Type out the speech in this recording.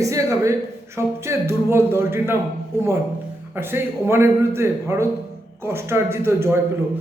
Asia কাপে সবচেয়ে দুর্বল দলটির নাম ওমান, আর সেই ওমানের বিরুদ্ধে ভারত কষ্টার্জিত জয় পেল।